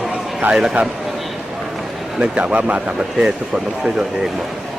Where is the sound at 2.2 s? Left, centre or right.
Centre.